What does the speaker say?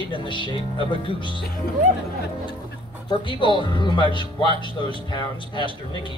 In the shape of a goose. For people who much watch those pounds, Pastor Mickey.